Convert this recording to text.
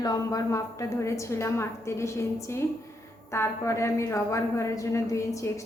লম্বার মাপটা ধরেছিলাম 38 ইঞ্চি। তারপরে আমি রবার ঘরের জন্য 2 ইঞ্চি।